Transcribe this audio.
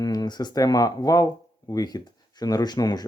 Система вал, вихід, що на ручному,